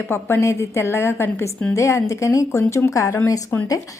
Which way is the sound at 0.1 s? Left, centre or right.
Left.